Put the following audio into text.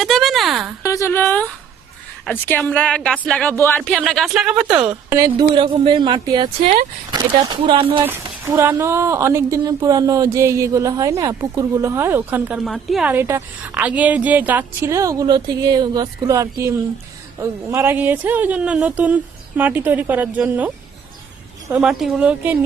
দেবে না। চলো চলো, আজকে আমরা গাছ লাগাবো। আর ফি আমরা গাছ লাগাবো তো। মানে দুই রকমের মাটি আছে। এটা পুরানো অনেক দিনের পুরানো যে ইয়েগুলো হয় না, পুকুরগুলো হয়, ওখানকার মাটি। আর এটা আগের যে গাছ ছিল ওগুলো থেকে গাছগুলো আর কি মারা গিয়েছে, ওই জন্য নতুন মাটি তৈরি করার জন্য ওই মাটিগুলোকে।